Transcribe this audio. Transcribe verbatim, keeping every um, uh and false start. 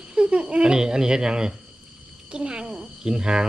อันนี้อันนี้เฮ็ดหยังนี่ กินหาง กินหาง